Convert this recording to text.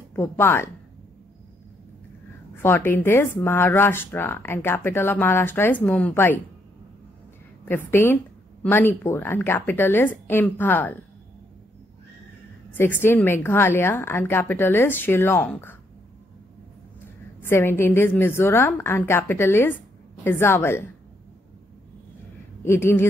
Bhopal. 14th is Maharashtra and capital of Maharashtra is Mumbai. 15th, Manipur and capital is Imphal. 16th, Meghalaya and capital is Shillong. 17th is Mizoram and capital is Aizawl. 18th is